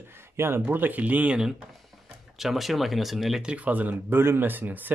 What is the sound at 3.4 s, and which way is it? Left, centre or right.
Speech, right.